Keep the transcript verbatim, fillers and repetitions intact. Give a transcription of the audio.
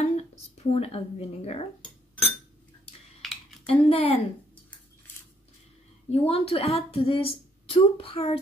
One spoon of vinegar. And then you want to add to this two parts.